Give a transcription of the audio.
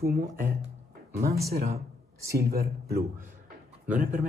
Profumo è Mancera Silver Blue. Non è per me.